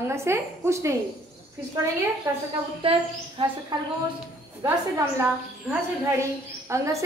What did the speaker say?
अंग से कुछ नहीं। फिर पढ़ेंगे क से कबूतर, ख से खरगोश, ग से गमला, घ से घड़ी, अंग से।